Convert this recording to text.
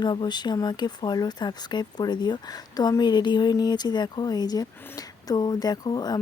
অবশ্যই আমাকে follow subscribe করে দিও। তো আমি রেডি হয়ে নিয়েছি, দেখো এই যে। তো দেখো।